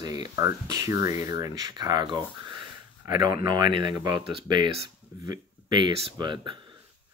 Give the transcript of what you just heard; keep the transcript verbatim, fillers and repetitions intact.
A art curator in Chicago. I don't know anything about this base, base, but.